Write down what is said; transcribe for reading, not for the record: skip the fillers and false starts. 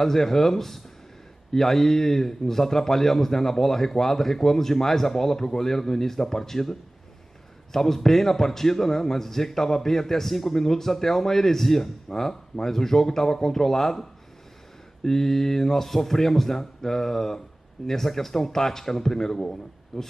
Erramos e aí nos atrapalhamos, né, na bola recuada, recuamos demais a bola para o goleiro no início da partida. Estávamos bem na partida, né, mas dizer que estava bem até 5 minutos até é uma heresia, né? Mas o jogo estava controlado e nós sofremos, né, nessa questão tática no primeiro gol, né? No